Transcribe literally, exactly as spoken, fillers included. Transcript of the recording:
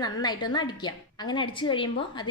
നന്നായിട്ടൊന്ന് അടിക്കുക. അങ്ങനെ അടിച്ചു കഴിയുമ്പോൾ അത്